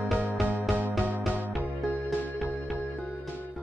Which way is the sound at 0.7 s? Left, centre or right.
Centre.